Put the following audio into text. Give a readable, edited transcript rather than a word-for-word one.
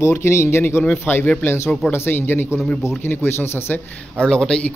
বহুতখিনি Indian ইকনমিৰ 5 year প্লেনছৰ ওপৰত আছে। ইণ্ডিয়ান ইকনমিৰ বহুতখিনি কুৱেশ্যনছ আছে আৰু লগতে।